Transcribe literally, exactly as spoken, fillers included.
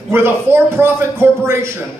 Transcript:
With a for-profit corporation.